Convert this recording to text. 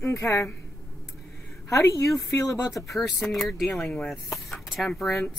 Okay. How do you feel about the person you're dealing with? Temperance.